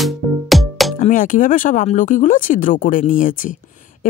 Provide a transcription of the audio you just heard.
আমি একইভাবে সব আমলকিগুলো ছিদ্র করে নিয়েছি।